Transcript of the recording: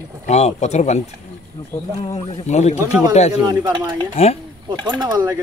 ହଁ, ପଥର ବାନ୍ଧି, ନହେଲେ କିଛି ଗୋଟା ଆସିବନି। ହେଁ। ପଥର ନେବାର୍ ଲାଗି।